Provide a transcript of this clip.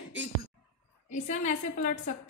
इसे हम ऐसे पलट सकते।